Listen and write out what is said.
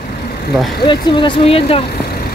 Da. Recimo da smo jedna.